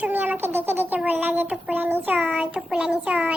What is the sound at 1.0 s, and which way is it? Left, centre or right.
Child singing, right.